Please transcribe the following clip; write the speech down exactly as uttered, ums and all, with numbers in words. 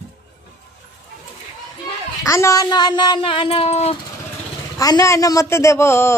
ଆନ ଆନ ଆନ ଆନ ଆନ ଆନ ଆନ, ମତେ ଦେବ।